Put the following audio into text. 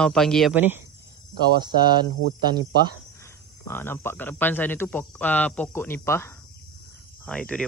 Panggil apa ni? Kawasan hutan nipah. Nampak kat depan sana tu pokok nipah. Itu dia.